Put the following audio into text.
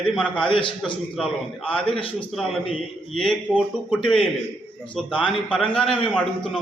మనకు ఆదేశిక సూత్రాలు ఉంది. ఆ ఆదేశ సూత్రాలని ఏ కోర్టు కొట్టివేయలేదు. సో దాని పరంగానే మేము అడుగుతున్నాం.